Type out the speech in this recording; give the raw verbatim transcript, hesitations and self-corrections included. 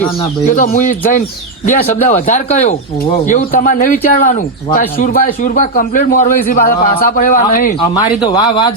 ના, ભાઈ. એ તો હું જઈને બે શબ્દ વધારે કહ્યો. ઓહો, એવું તમારે નહીં વિચારવાનું. કાંઈ શુરભાઈ શુરભાઈ કમ્પ્લીટ મોરવાઈ છે, પાછા પાછા પડેવા નહીં. અમારી તો વાહ વાહ.